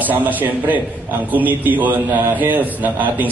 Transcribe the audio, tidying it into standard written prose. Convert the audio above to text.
Kasama siyempre ang Committee on Health ng ating